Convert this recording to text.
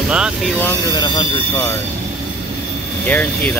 Not be longer than 100 cars. Guarantee that.